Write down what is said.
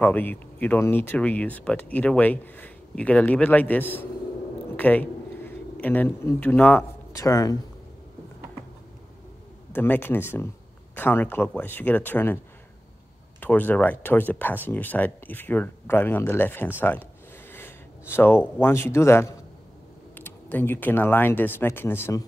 Probably you don't need to reuse, but either way, you gotta leave it like this, okay? And then do not turn the mechanism counterclockwise. You gotta turn it towards the right, towards the passenger side if you're driving on the left-hand side. So once you do that, then you can align this mechanism.